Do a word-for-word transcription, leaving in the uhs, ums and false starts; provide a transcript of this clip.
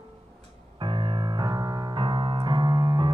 (no speech)